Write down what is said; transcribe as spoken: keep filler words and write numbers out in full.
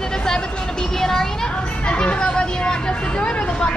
To decide between a B B and R unit and think about whether you want just the droid or the bundle.